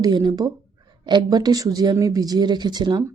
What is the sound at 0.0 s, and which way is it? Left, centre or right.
Speech, centre.